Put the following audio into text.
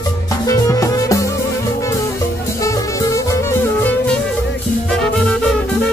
(no speech)